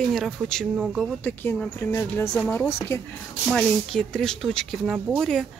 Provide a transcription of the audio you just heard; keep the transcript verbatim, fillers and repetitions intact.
Контейнеров очень много. Вот такие, например, для заморозки. Маленькие, три штучки в наборе.